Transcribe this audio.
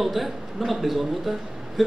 होता है? नमक डिजोल्व होता है। फिर।